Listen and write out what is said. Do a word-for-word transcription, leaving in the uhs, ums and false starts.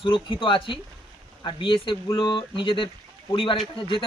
সুরক্ষিত আছি। আর বিএসএফগুলো নিজেদের পরিবারের কাছে যেতে।